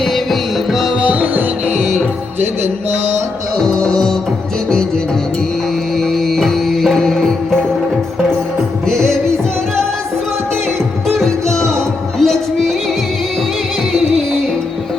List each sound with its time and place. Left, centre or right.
0.0 s music: centre
1.0 s music: right
3.8 s music: centre
6.0 s music: centre
8.9 s music: centre
11.4 s music: centre